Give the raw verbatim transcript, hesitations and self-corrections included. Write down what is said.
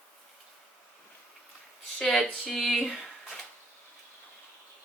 Trzeci.